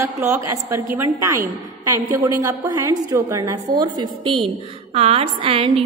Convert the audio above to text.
Clock as per given time. Time के according आपको hands draw करना है। 4:15 hours and.